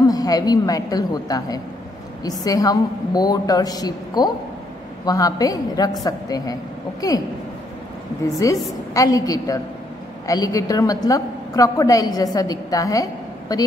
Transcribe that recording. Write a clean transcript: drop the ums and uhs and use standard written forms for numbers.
Heavy metal होता है। इससे हम बोट और शिप को वहाँ पे रख सकते हैं। Okay, this is alligator. Alligator मतलब क्रोकोडाइल जैसा दिखता है, पर ये।